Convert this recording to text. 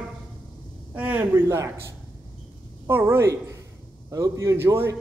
And relax. All right. I hope you enjoy.